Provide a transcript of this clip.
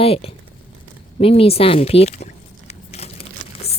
ไม่มีสารพิษ